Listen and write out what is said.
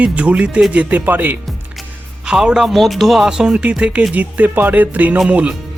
ঝুলিতে যেতে পারে। হাওড়া মধ্য আসনটি থেকে জিততে পারে তৃণমূল।